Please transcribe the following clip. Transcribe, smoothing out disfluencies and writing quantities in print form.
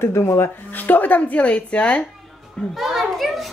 Ты думала, что вы там делаете, а?